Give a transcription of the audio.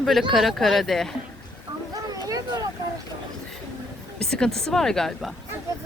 Böyle kara kara de. Amcam niye böyle kara? Bir sıkıntısı var galiba.